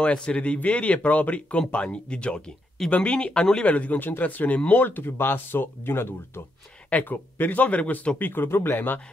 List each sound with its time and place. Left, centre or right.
0.0 s speech: centre; by 6.4 s left
6.9 s speech: left
8.2 s speech: left